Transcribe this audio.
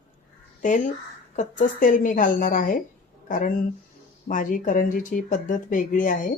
तेल कच्चंच तेल मी घालणार आहे, कारण माझी करंजीची पद्धत वेगळी आहे.